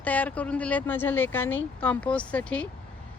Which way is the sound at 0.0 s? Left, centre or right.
Centre.